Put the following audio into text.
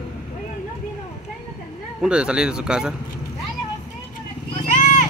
A punto de salir de su casa.